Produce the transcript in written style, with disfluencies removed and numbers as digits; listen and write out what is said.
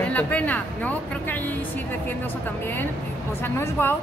En la pena, ¿no? Creo que ahí sí defiendo eso también. O sea, no es guau.